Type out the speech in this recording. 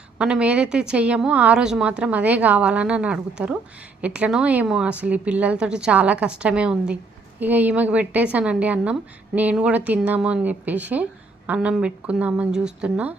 మనం ఏదైతే చెయ్యమో ఆ రోజు మాత్రం అదే కావాలని అని అడుగుతారు. ఎట్లనో ఏమో అసలు ఈ పిల్లలతోటి చాలా కష్టమే ఉంది. ఇక ఈమెకు పెట్టేశానండి అన్నం. నేను కూడా తిందాము అని చెప్పేసి అన్నం పెట్టుకుందామని చూస్తున్నా.